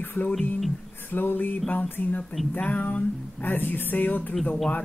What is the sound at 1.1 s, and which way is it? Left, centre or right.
Speech, left.